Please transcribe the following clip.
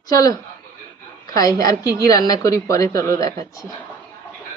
চলো খাই, আর কি কি রান্না করি পরে চলো দেখাচ্ছি।